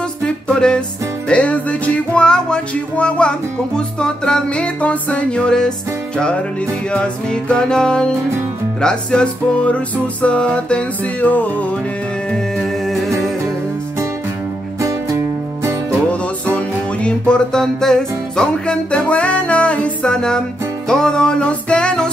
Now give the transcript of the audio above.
Suscriptores, desde Chihuahua, Chihuahua, con gusto transmito, señores. Charly Díaz, mi canal, gracias por sus atenciones. Todos son muy importantes, son gente buena y sana, todos los que nos